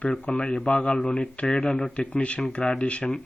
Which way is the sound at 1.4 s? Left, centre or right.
Centre.